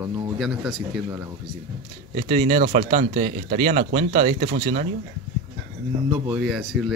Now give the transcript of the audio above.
No, ya no está asistiendo a las oficinas. ¿Este dinero faltante estaría en la cuenta de este funcionario? No podría decirle.